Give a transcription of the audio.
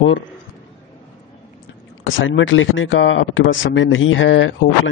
और असाइनमेंट लिखने का आपके पास समय नहीं है, ऑफलाइन।